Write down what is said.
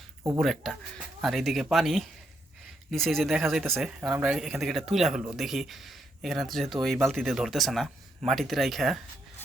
উপরে একটা, আর এদিকে পানি নিচে যে দেখা যাইতেছে। আর আমরা এখান থেকে এটা তুলে ফেলবো, দেখি এখানে যেহেতু এই বালতিতে ধরতেছে না, মাটিতে রাইখা।